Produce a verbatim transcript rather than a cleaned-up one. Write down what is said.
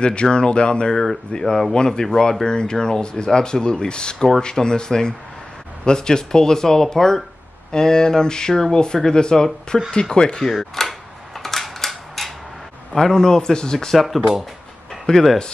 The journal down there, the, uh, one of the rod bearing journals is absolutely scorched on this thing. Let's just pull this all apart, and I'm sure we'll figure this out pretty quick here. I don't know if this is acceptable. Look at this.